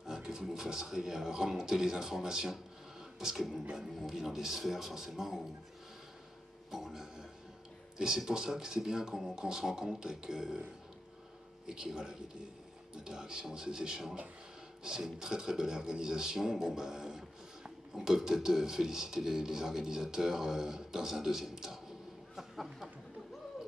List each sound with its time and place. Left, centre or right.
0.0 s speech: centre
6.7 s speech: centre
8.3 s speech: centre
11.6 s speech: centre